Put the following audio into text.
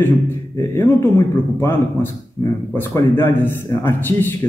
Vejam, eu não estou muito preocupado com as qualidades artísticas.